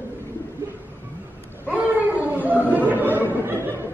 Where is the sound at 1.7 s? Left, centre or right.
Centre.